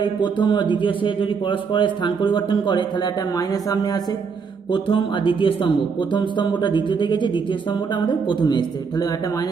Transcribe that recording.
এই প্রথম ও দ্বিতীয় সেট যদি পরস্পরের স্থান পরিবর্তন করে, তাহলে একটা মাইনাস সামনে আসে। প্রথম আর দ্বিতীয় স্তম্ভ, প্রথম স্তম্ভটা দ্বিতীয়তে গেছে, দ্বিতীয় স্তম্ভটা আমাদের প্রথমে এসছে, তাহলে একটা মাইনাস।